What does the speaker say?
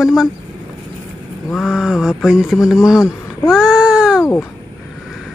Teman-teman. Wow, apa ini teman-teman? Wow.